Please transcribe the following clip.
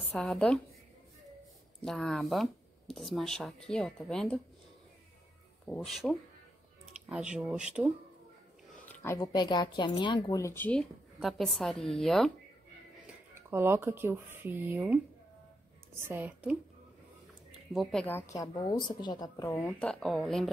Laçada da aba, desmanchar aqui, ó, tá vendo? Puxo, ajusto. Aí, vou pegar aqui a minha agulha de tapeçaria, coloco aqui o fio, certo? Vou pegar aqui a bolsa que já tá pronta, ó, lembra?